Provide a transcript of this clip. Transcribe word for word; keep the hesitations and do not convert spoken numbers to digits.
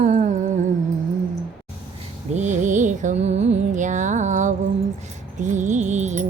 தேகம் யாவும் தீயின்.